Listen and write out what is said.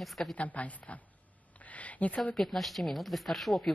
Witam Państwa. Niecałe 15 minut wystarczyło.